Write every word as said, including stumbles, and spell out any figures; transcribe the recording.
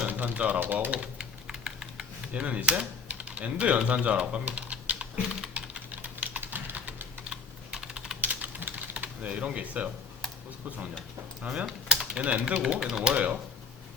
연산자라고 하고 얘는 이제 and 연산자라고 합니다. 네, 이런 게 있어요. 소스 코드 정렬. 그러면 얘는 and고 얘는 or예요.